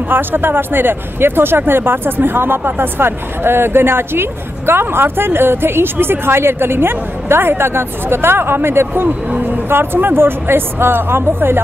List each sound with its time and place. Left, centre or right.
0.1 s speech: right